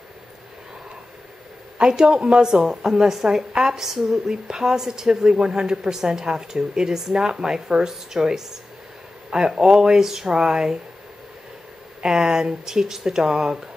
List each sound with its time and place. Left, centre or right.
1.8 s speech: right
2.6 s a woman's voice: centre
4.3 s speech: right
9.6 s a woman's voice: right
12.0 s speech: right